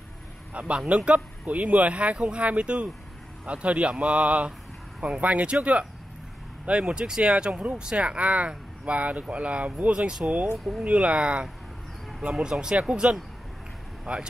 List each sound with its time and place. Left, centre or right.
0.5 s speech: centre